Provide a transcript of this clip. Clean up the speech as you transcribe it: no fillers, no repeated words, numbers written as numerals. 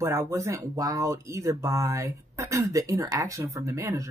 But I wasn't wowed either by the interaction from the manager.